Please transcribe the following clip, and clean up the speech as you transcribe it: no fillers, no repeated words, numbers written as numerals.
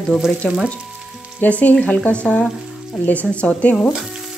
2 बड़े चम्मच। जैसे ही हल्का सा लहसुन सौते हो।